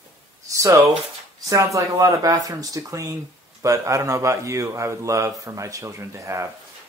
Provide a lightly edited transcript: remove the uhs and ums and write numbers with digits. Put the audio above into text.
So, sounds like a lot of bathrooms to clean, but I don't know about you, I would love for my children to have